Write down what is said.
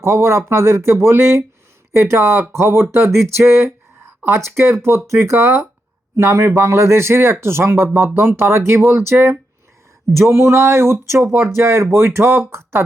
খবর আপনাদেরকে বলি, এটা খবরটা দিচ্ছে আজকের পত্রিকা নামে বাংলাদেশেরই একটা সংবাদ মাধ্যম। তারা কি বলছে, যমুনায় উচ্চ পর্যায়ের বৈঠক।